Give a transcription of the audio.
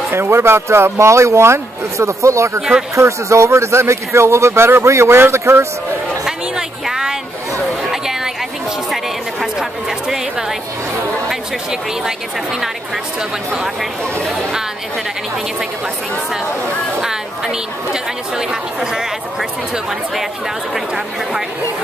And what about Molly won? So the Footlocker curse is over. Does that make you feel a little bit better? Were you aware of the curse? I mean, like, yeah, and again, like, I think she said it in the press conference yesterday, but, like, I'm sure she agreed, like, it's definitely not a curse to have won Footlocker. If anything, it's, like, a blessing. So, I mean, I'm just really happy for her as a person to have won it today. I think that was a great job on her part.